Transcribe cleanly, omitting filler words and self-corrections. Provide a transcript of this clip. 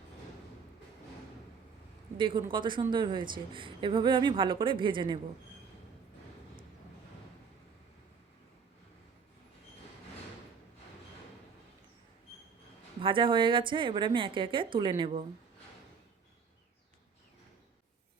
দেখুন কত সুন্দর হয়েছে। এভাবে আমি ভালো করে ভেজে নেব। ভাজা হয়ে গেছে, এবার আমি একে একে তুলে নেব।